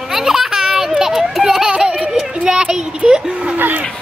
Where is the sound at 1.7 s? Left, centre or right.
Right.